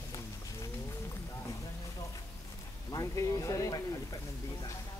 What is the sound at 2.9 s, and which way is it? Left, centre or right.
Speech, left.